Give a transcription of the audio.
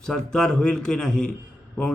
संतान होईल की नाही.